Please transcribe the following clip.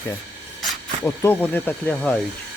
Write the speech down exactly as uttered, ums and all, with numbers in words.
Ото вони так лягають.